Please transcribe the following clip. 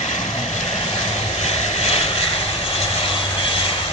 (no speech)